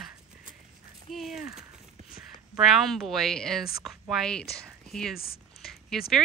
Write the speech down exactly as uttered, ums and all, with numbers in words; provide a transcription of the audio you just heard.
Yeah. Brown Boy is quite, he is, he is very